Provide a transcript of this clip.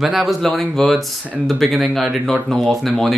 When I was learning words in the beginning, I did not know of mnemonic